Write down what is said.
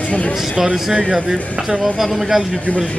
Στόριση, γιατί ξέρω εγώ θα δούμε και άλλους YouTubers.